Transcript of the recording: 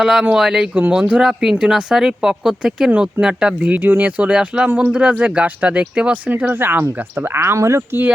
আসসালামু আলাইকুম বন্ধুরা, পিন্টু নার্সারির পক্ষ থেকে নতুন একটা ভিডিও নিয়ে চলে আসলাম। বন্ধুরা, যে গাছটা দেখতে পাচ্ছেন এটা হচ্ছে আম গাছ। তবে আম হলো কি